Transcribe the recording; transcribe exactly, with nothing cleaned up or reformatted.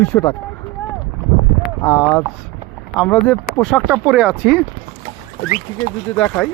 দুইশো টাকা। আর আমরা যে পোশাকটা পরে আছি, এদিক থেকে যদি দেখাই।